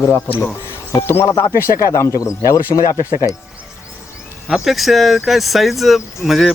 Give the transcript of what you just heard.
वगैरे वापरलं. मग तुम्हाला आता अपेक्षा काय आहेत आमच्याकडून या वर्षीमध्ये, अपेक्षा काय? अपेक्षा काय, साईज म्हणजे.